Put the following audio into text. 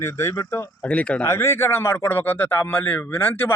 ನೀವು ದಯವಿಟ್ಟು ಅಗಲೀಕರಣ. ಅಗಲೀಕರಣ ಮಾಡ್ಕೊಡ್ಬೇಕಂತ ತಮ್ಮಲ್ಲಿ ವಿನಂತಿ.